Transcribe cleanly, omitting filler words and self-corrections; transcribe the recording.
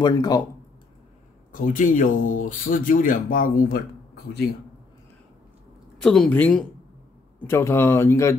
分高，口径有19.8公分，口径啊。这种瓶叫它应该。